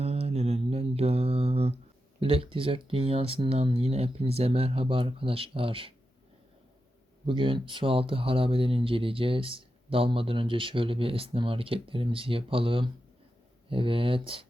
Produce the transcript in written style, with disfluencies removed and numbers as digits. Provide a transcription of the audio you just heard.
La la la la. Black Desert dünyasından yine hepinize merhaba arkadaşlar. Bugün sualtı harabelerini inceleyeceğiz. Dalmadan önce şöyle bir esneme hareketlerimizi yapalım. Evet.